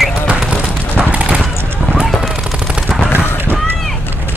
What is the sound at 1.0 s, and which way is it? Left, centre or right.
Clip-clop, right.